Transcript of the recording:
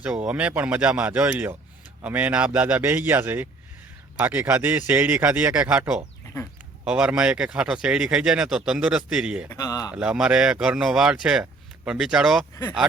છો? અમે પણ મજામાં. જોઈ લ્યો, અમે એના આપ દાદા બેસી ગયા છે. ફાકી ખાધી, શેરડી ખાધી, એક એક ખાઠો. સવારમાં એક એક ખાઠો શેરડી ખાઈ જાય ને તો તંદુરસ્તી રહીએ. એટલે અમારે ઘરનો વાળ છે, પણ બિચારો.